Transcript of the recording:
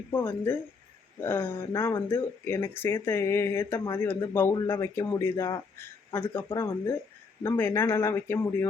இப்போ வந்து நான் வந்து எனக்கு ஏற்ற மாதிரி வந்து பவுல்லாம் வைக்க முடியுதா, அதுக்கப்புறம் வந்து நம்ம என்னென்னலாம் வைக்க முடியும்.